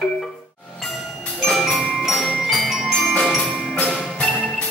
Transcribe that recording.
(no speech)